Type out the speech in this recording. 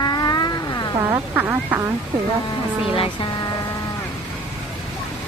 สาขาสารศรีราชา ศรีราชา